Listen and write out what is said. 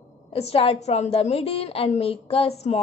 Start from the middle and make a small.